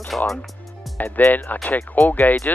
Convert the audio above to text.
On. And then I check all gauges.